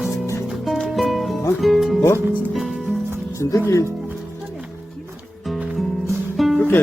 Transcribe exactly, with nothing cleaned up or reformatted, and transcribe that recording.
어? 뭐? 진드기. 그렇게.